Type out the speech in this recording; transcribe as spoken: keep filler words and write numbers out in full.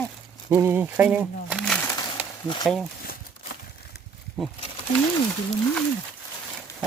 นี่นี่นี่ไข่หนึ่ง ดอก นี่ไข่หนึ่ง นี่สิบ่มี